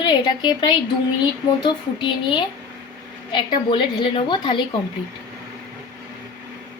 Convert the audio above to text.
এটাকে প্রায় 2 মিনিট মতো ফুটিয়ে নিয়ে একটা বোলে ঢেলে নেবো, তাহলেই কমপ্লিট।